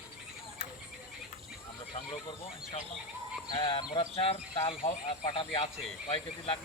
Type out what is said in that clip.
আমরা সংগ্রহ করবো ইনশাআল্লাহ। হ্যাঁ, মুরাদ স্যার, তাল পাটালি আছে, কয় কেজি লাগবে?